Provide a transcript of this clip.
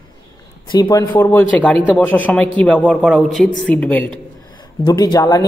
3.4 বলছে গাড়িতে বসার সময় কি ব্যবহার করা উচিত? Seat belt. দুটি জ্বালানি।